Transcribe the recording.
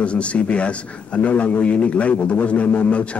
And CBS are no longer a unique label. There was no more Motown.